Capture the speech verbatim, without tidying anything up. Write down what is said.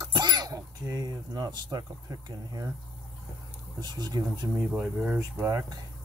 Okay, I've not stuck a pick in here. This was given to me by Bearsback.